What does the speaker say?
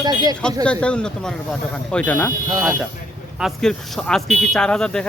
সবচাইতে উন্নত মানের পাট ওখানে। ওইটা না? আচ্ছা, আজকে কি 4000 দেখা?